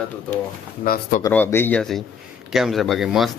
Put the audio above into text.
તો નાસ્તો કરવા બેસી ગયા છે. કેમ છે બાકી? મસ્ત.